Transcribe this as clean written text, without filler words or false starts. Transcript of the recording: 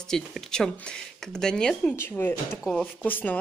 Причем, когда нет ничего такого вкусного.